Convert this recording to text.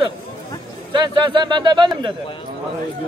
Sen sen sen, ben de benim dedi.